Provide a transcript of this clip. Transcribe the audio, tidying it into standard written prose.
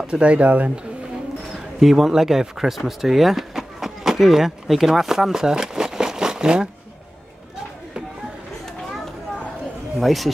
Today, darling. You want Lego for Christmas, do you? Do you? Are you going to ask Santa? Yeah? Lacey's.